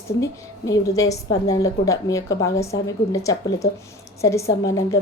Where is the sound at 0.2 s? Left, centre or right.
Centre.